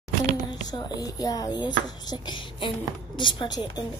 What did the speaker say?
Okay guys, so yeah, I use lipstick and this part here and.